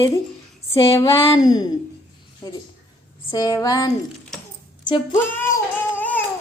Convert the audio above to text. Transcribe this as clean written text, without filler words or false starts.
ఇది 7, ఇది 7 చెప్పు.